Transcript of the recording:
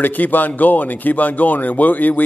To keep on going and keep on going. And we